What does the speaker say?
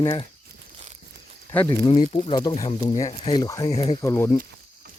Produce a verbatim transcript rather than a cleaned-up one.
นะ ถ้าถึงตรงนี้ปุ๊บเราต้องทำตรงเนี้ยให้ให้ให้เขาล้น